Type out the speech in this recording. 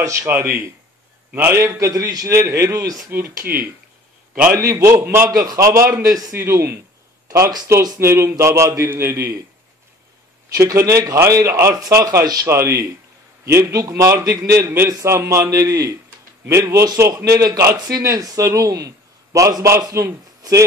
Աշխարհի, նաև կտրիճներ հեռու սփյուռքի, գայլի ոհմակը խավարն է սիրում, թաքստոցներում դավադիրների։ Չքնեք հայեր Արցախ աշխարհի, եւ դուք մարտիկներ մեր սահմանների, մեր ոսոխները կացին են սրում, բազմացնում։